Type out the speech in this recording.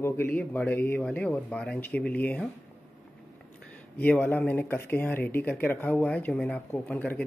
के लिए बड़े ये वाले और 12 इंच के भी लिए हैं। ये वाला मैंने कस के यहाँ रेडी करके रखा हुआ है, जो मैंने आपको ओपन करके।